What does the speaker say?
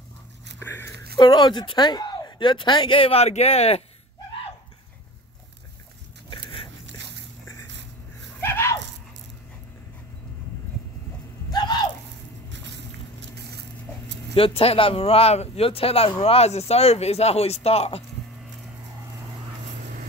What wrong with your tank? Your tank gave out of gas. Your tank like Verizon, your tank like Verizon service. It's how it stop.